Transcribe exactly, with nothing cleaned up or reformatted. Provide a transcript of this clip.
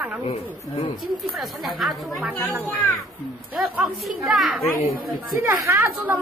Chini Tiprasani ha chung manna nangnai. Kok thik da? Chini ha chwngno.